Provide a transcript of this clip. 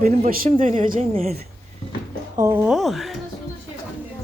Benim başım dönüyor Cennet. Oo.